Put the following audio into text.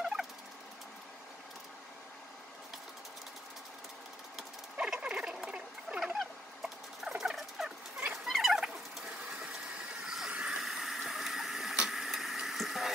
(no speech)